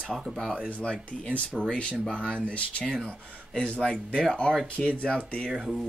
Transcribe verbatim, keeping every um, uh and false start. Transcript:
Talk about is like the inspiration behind this channel is like there are kids out there who